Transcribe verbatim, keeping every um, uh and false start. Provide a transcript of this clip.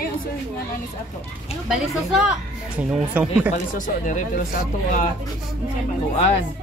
Balisoso. Sinusong. Eh, Balisoso dire pero sa ato ah kuan.